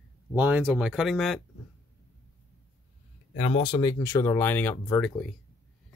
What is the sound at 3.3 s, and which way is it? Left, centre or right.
Speech, left.